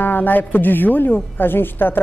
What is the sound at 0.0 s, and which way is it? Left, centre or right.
A woman's voice, left.